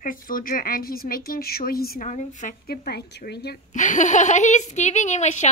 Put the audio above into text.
Her soldier, and he's making sure he's not infected by curing him. He's giving him a shot.